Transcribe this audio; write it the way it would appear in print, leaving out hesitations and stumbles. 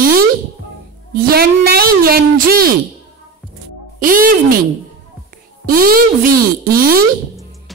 Evening. Evening.